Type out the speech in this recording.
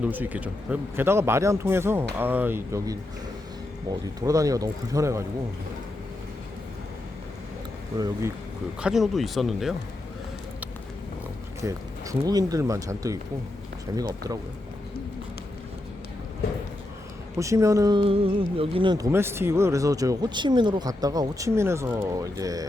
놀 수 있겠죠. 게다가 말이 안 통해서 여기 뭐 어디 돌아다니기가 너무 불편해가지고. 그리고 여기 그 카지노도 있었는데요. 그렇게 중국인들만 잔뜩 있고 재미가 없더라고요. 보시면은 여기는 domestic이고요. 그래서 저 호치민으로 갔다가 호치민에서 이제